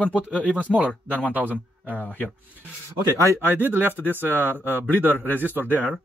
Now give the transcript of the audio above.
Put even smaller than 1000 here. Okay, I did left this bleeder resistor there.